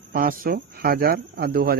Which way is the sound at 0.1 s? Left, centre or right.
Right.